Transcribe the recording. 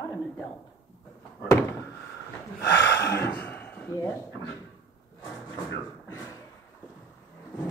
An adult. Denise, Yes? come here. Come here.